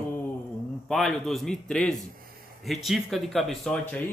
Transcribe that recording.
Um Palio 2013, retífica de cabeçote aí.